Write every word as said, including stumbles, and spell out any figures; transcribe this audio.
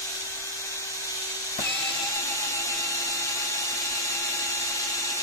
(no speech)